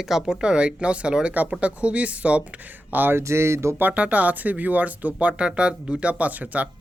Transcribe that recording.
কাপড়টা right now সালোয়ারের কাপড়টা খুবই সফট। আর যেই দোপাট্টাটা আছে ভিউয়ার্স, দোপাট্টাটার দুইটা পাশে চারটা।